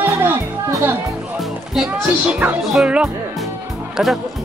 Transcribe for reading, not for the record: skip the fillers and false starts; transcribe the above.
178번 178번. 일로 가자.